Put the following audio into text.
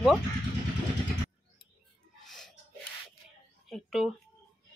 একটু।